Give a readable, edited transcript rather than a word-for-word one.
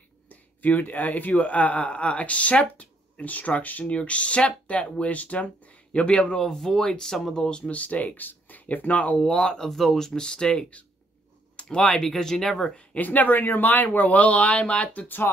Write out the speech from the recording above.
If you accept instruction, you accept that wisdom, you'll be able to avoid some of those mistakes, if not a lot of those mistakes. Why? Because it's never in your mind where, well, I'm at the top.